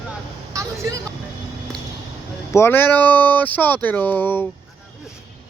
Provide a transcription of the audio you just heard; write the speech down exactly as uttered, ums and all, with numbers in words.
পনেরো সতেরো।